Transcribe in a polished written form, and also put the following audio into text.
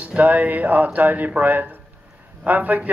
Day our daily bread, and forgive